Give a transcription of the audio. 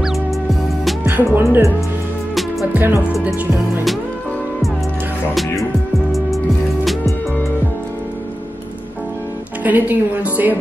I wonder what kind of food that you don't like. From you? Anything you want to say?